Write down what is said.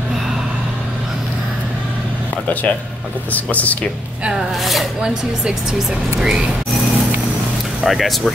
I'll go check. I'll get this. What's the SKU? 126273. All right, guys, so we're